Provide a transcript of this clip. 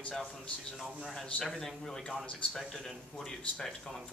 Out from the season opener, has everything really gone as expected, and what do you expect going